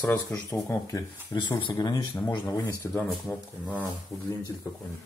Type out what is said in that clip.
Сразу скажу, что у кнопки ресурс ограничен, можно вынести данную кнопку на удлинитель какой-нибудь.